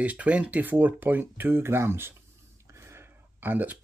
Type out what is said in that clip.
Weighs 24.2 grams and it's